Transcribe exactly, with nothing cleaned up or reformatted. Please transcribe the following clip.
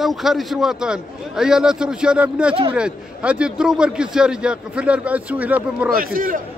وخارج الوطن، عيالات رجال بنات ولاد. هذه الضروبه الكساريه في الأربعاء السهيله بمراكش.